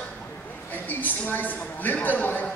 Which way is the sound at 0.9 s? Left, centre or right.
Left.